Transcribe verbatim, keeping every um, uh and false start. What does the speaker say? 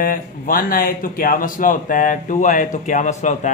One आए तो क्या मसला होता है, टू आए तो क्या मसला होता है।